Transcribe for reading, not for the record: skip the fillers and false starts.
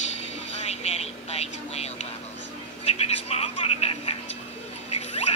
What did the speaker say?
I bet he bites whale bubbles. I bet his mom bought him that hat. You